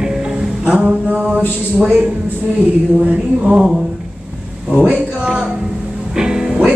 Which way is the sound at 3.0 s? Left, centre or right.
Right.